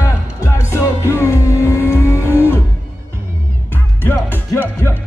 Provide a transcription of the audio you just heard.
Life so good. Yeah.